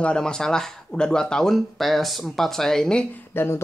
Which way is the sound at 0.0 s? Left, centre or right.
Centre.